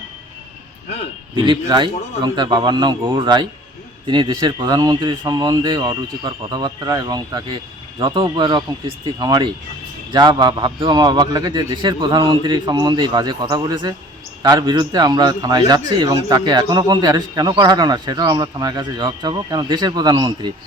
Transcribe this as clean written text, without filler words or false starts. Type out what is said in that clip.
দিলীপ রায় এবং তার বাবার নাম গৌর রায়। তিনি দেশের প্রধানমন্ত্রীর সম্বন্ধে অরুচিকর কথাবার্তা এবং তাকে যত রকম কিস্তি খামারি যা বা ভাবতেও আমার অবাক লাগে যে দেশের প্রধানমন্ত্রী সম্বন্ধে এই বাজে কথা বলেছে, তার বিরুদ্ধে আমরা থানায় যাচ্ছি এবং তাকে এখনও পর্যন্ত অ্যারেস্ট কেন করা হলো না সেটাও আমরা থানার কাছে জবাব চাবো। কেন দেশের প্রধানমন্ত্রী।